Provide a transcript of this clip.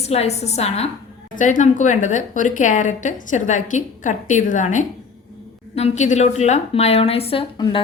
Slices ആണ്. അടുത്തായിട്ട് നമുക്ക് വേണ്ടത് ഒരു ക്യാരറ്റ് ചെറുതാക്കി കട്ട് ചെയ്തതാണ്. നമുക്കിതിലോട്ടുള്ള മയോണൈസ്.